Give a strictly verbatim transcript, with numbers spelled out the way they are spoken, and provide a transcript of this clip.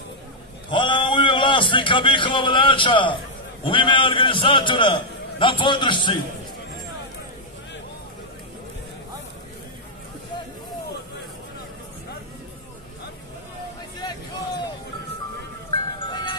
Hvala vam u ime vlasnika bikova vodača, u ime organizatora na podršci.